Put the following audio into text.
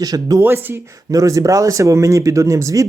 Ще досі не розібралися, бо мені під одним з відео.